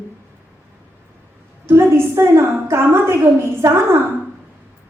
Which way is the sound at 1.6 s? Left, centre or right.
Right.